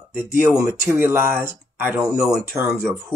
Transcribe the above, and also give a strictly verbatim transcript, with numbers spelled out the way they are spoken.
the deal will materialize, I don't know in terms of who.